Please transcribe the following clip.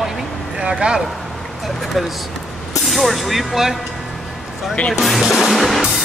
You mean? Yeah, I got it. But it's George, will you play? Sorry? Can you play?